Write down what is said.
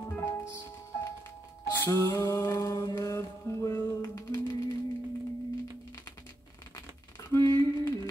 Soon it will be Christmas.